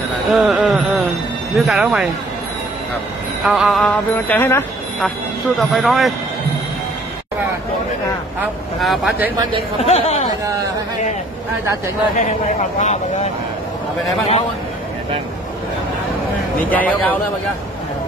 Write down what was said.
เออมีโอกาสแล้วใหม่ ครับ เอาเป็นกำลังใจให้นะอ่ะสู้ต่อไปน้องเอ้ย ครับป๋าเจ๋งป๋าเจ๋งขอบคุณให้อาจารย์เจ๋งเลย เอาเป็นไงบ้างน้อง ดีใจ ครับ ยาวเลยบางยาว